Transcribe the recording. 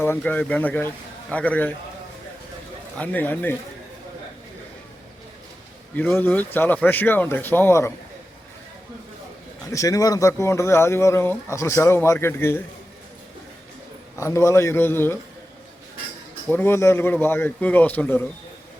వంకాయ, బెండకాయ, కాకరకాయ అన్నీ అన్నీ ఈరోజు చాలా ఫ్రెష్గా ఉంటాయి. సోమవారం అంటే శనివారం తక్కువ ఉంటుంది, ఆదివారం అసలు సెలవు మార్కెట్కి. అందువల్ల ఈరోజు కొనుగోలుదారులు కూడా బాగా ఎక్కువగా వస్తుంటారు.